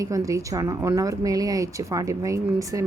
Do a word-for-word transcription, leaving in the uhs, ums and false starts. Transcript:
வந்து ரீச் ஆனோம். ஒன் ஹவருக்கு மேலேயே ஆயிடுச்சு. ஃபார்ட்டி ஃபைவ் மினிட்ஸில்.